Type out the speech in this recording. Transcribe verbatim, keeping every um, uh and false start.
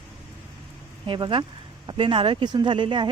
हे बघा, आपले नारळ किसून झालेले आहेत.